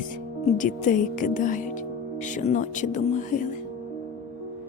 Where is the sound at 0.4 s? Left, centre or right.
Left.